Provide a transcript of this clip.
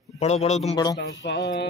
पढ़ो पढ़ो तुम पढ़ो।